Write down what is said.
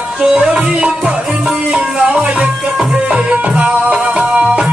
चोरी भरनी नायक थे।